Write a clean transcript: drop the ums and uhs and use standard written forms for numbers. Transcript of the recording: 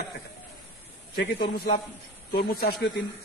টাকা। সে কি তরমুজ চাষ করে 3